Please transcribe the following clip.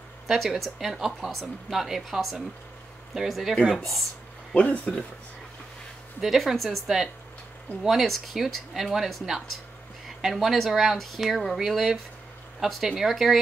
That too, it's an opossum, not a possum. There is a difference. What is the difference? The difference is that one is cute and one is not. And one is around here where we live, upstate New York area.